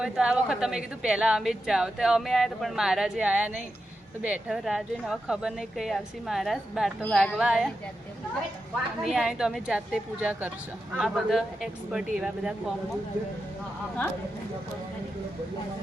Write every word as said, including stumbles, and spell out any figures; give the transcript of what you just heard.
તો આ વખત તમે કીધું પહેલાં અમે જ જાઓ, તો અમે આવ્યા તો પણ મહારાજે આવ્યા નહીં, તો બેઠા રાહ જોઈને. હવે ખબર નહીં કઈ આવશે મહારાજ. બાર તો વાગવા આવ્યા, નહીં આવે તો અમે જાતે પૂજા કરશું. આ બધા એક્સપર્ટ એવા બધા કોમમાં. હા.